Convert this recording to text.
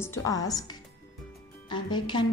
To ask, and they can.